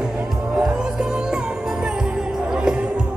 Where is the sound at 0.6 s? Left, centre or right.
Centre.